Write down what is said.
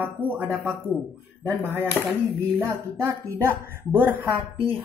Paku, ada paku, dan bahaya sekali bila kita tidak berhati.